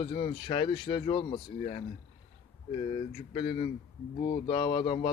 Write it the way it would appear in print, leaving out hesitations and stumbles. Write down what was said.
Şairi şiracı olmasın yani. Cübbeli'nin bu davadan.